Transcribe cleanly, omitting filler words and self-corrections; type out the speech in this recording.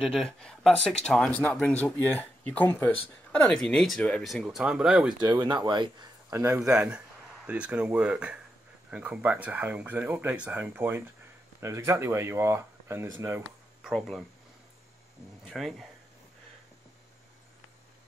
About 6 times, and that brings up your compass. I don't know if you need to do it every single time, but I always do, and that way I know then that it's going to work and come back to home, because then it updates the home point, knows exactly where you are, and there's no problem. Okay.